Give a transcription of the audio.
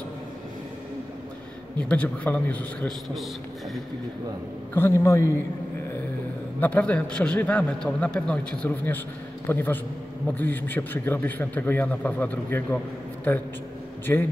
Niech będzie pochwalony Jezus Chrystus. Kochani moi, naprawdę przeżywamy to, na pewno ojciec również, ponieważ modliliśmy się przy grobie świętego Jana Pawła II w ten dzień.